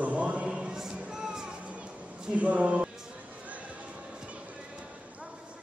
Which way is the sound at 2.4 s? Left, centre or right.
Right.